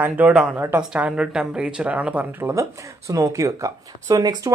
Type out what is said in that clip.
Standard ആണ് കേട്ടോ, standard temperature ആണ് പറഞ്ഞിട്ടുള്ളത്. സോ നോക്കി വെക്കാം. So next.